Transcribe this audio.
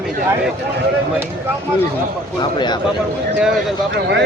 આપણે.